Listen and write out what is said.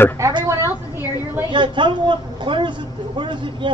Everyone else is here. You're late. Yeah, tell me what. Where is it? Where is it?